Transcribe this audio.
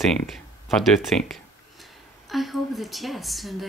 What do you think? I hope that yes, and